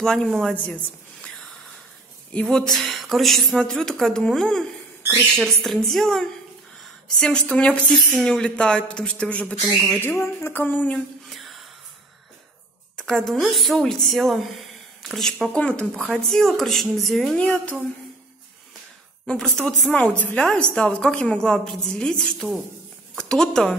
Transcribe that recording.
плане молодец. И вот, короче, смотрю, такая думаю, ну, короче, растрындела всем, что у меня птицы не улетают, потому что я уже об этом говорила накануне. Такая думаю, ну все, улетела. Короче, по комнатам походила, короче, нигде ее нету. Ну, просто вот сама удивляюсь, да, вот как я могла определить, что кто-то